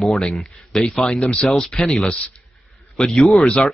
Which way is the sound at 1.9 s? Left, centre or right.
Left.